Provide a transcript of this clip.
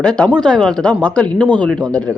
தமிழ் தாய் வாழ்த்து தான் மக்கள் இன்னமும் சொல்லிட்டு வந்துட்டு இருக்காங்க.